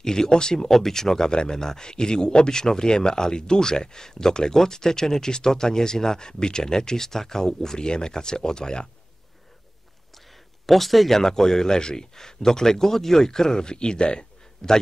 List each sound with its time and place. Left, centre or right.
0.0 s speech: left
0.7 s speech: centre
1.3 s speech: left
10.7 s speech: centre
11.1 s speech: centre; by 14.2 s left
14.6 s speech: centre